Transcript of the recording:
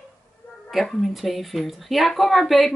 Ik heb hem in 42. Ja, kom maar babe.